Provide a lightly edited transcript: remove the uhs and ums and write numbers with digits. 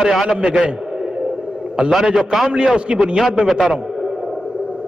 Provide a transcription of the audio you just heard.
आलम में गए। अल्लाह ने जो काम लिया उसकी बुनियाद में बता रहा हूं।